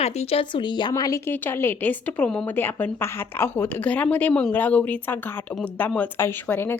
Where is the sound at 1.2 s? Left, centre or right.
Left.